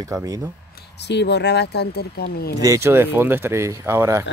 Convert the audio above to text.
El camino. Sí, borra bastante el camino. De hecho, de fondo estaréis ahora.